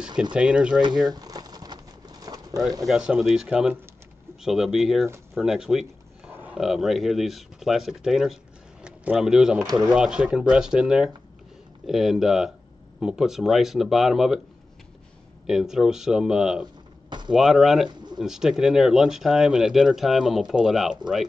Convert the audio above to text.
Containers right here, right? I got some of these coming, so they'll be here for next week. Right here, these plastic containers. What I'm going to do is I'm going to put a raw chicken breast in there, and I'm going to put some rice in the bottom of it and throw some water on it and stick it in there at lunchtime, and at dinner time I'm going to pull it out, right?